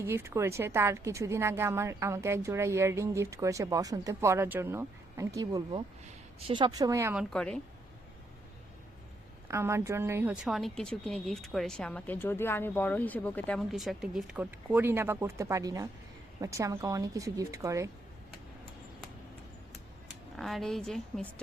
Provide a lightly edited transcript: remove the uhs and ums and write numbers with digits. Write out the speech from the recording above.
Gift করেছে। তার কিছুদিন আগে আমাকে এক জোড়া ইয়াররিং গিফট করেছে বসন্তে পরার জন্য। মানে কি বলবো, সে সবসময় এমন করে, আমার জন্যই হচ্ছে অনেক কিছু কিনে গিফট করে সে আমাকে। যদিও আমি বড় হিসেবে ওকে তেমন কিছু একটা গিফট করি না বা করতে পারি না, বাট সে আমাকে অনেক কিছু গিফট করে। আর এই যে মিস্টার।